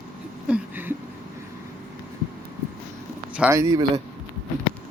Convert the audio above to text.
ใช้นี่ไปเลย